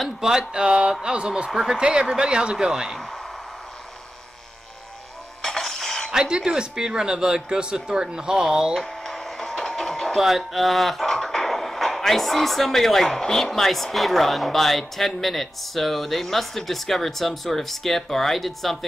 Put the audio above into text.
But that was almost perfect. Hey everybody, how's it going? I did do a speedrun of Ghost of Thornton Hall, but I see somebody like beat my speedrun by 10 minutes, so they must have discovered some sort of skip, or I did something.